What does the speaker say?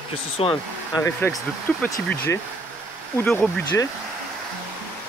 Que ce soit un reflex de tout petit budget ou de gros budget.